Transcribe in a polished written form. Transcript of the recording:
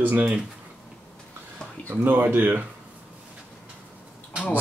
His name. I have no idea. Oh,